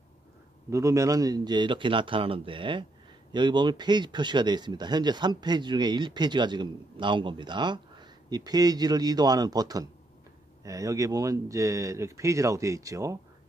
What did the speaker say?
누르면은 이제 이렇게 나타나는데 여기 보면 페이지 표시가 되어 있습니다. 현재 3페이지 중에 1페이지가 지금 나온 겁니다. 이 페이지를 이동하는 버튼, 여기 보면 이제 이렇게 페이지라고 되어 있죠.